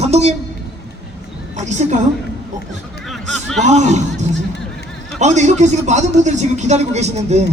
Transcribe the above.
감독님, 아, 있을까요? 아, 어떡하지? 아, 근데 이렇게 지금 많은 분들이 지금 기다리고 계시는데.